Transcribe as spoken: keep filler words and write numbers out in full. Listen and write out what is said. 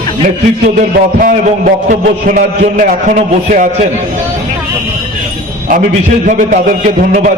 নেতৃত্বদের কথা এবং বক্তব্য শোনার জন্য এখনো বসে আছেন, আমি বিশেষভাবে তাদেরকে ধন্যবাদ।